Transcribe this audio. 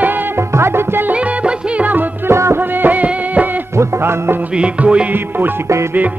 اج چلی وے بشیرا مکلاوے۔ اوہ سانوں وی کوئی پچھ کے ویکھے۔